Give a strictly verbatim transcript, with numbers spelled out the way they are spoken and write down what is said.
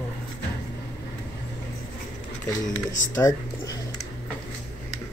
Okay, start.